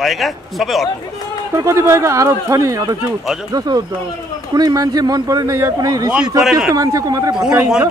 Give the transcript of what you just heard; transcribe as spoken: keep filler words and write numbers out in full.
भएका सबै हट्नुपर्छ। तर कतिपयको आरोप छ नि अध्यक्ष, जस्तो कुनै मान्छे मन परेन या कुनै रिसी छ त्यस्तो मान्छेको मात्रै भत्काइन्छ।